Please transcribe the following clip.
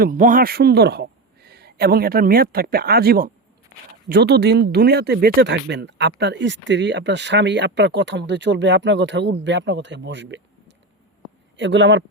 মহা সুন্দর হয় এবং এটার মেয়াদ থাকবে আজীবন। যতদিন দুনিয়াতে বেঁচে থাকবেন আপনার স্ত্রী, আপনার স্বামী আপনার কথা মতো চলবে, আপনার কথায় উঠবে, আপনার কথায় বসবে। এগুলো আমার।